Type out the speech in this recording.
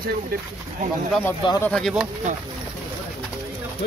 সংগ্ৰাম অব্যাহত থাকিব।